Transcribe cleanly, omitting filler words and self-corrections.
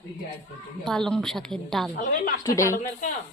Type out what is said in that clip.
পালং শাকের ডাল টুডে।